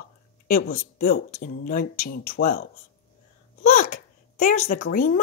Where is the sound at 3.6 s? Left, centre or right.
Left.